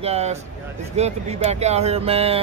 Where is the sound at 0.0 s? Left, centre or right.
Centre.